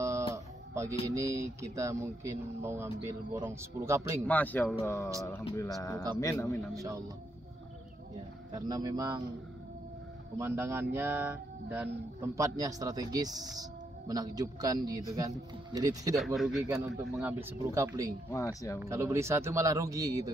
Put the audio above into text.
Pagi ini kita mungkin mau ngambil borong 10 kapling. Masya Allah, alhamdulillah. 10 kapling. Amin, amin, amin. Insya Allah. Ya, karena memang pemandangannya dan tempatnya strategis, menakjubkan gitu kan. Jadi tidak merugikan untuk mengambil 10 kapling. Masya Allah. Kalau beli satu malah rugi gitu.